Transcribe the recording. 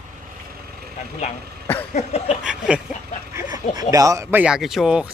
การทุลัง เดี๋ยวไม่อยากจะโชว์